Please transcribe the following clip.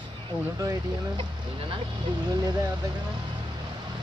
ఊళ్ళో ఏంటి? ఏంటన్నా? ఊళ్ళో లేదా ఎవరి దగ్గర?